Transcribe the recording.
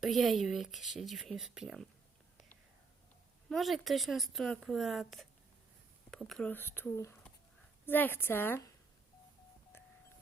Ojeju, jak się dziwnie wspinam. Może ktoś nas tu akurat po prostu zechce.